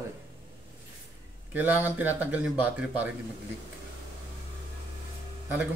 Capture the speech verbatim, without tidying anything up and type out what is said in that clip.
Kailangan tinatanggal yung battery para hindi mag-leak. Talagang